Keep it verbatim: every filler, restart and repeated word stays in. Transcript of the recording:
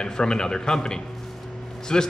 From another company. So this